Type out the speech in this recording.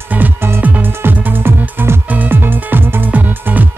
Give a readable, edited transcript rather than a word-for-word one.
(no speech)